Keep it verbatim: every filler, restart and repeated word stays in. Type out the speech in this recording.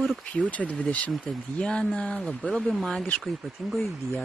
Rugpjūčio dvidešimtą dieną labai labai magiškoj, ypatingoj vietoj.